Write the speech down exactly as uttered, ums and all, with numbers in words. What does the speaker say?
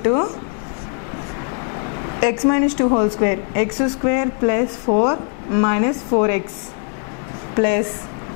Two x minus two whole square x square plus four minus four x plus.